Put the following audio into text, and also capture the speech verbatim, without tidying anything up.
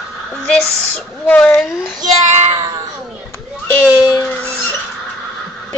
This one Yeah. is.